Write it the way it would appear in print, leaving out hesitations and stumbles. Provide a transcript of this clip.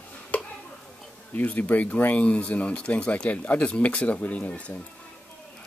I usually break grains and things like that. I just mix it up with any other thing.